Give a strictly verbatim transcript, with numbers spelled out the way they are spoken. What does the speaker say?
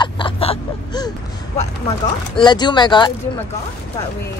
What, Magot? Les Deux Magots. Les Deux Magots, but we.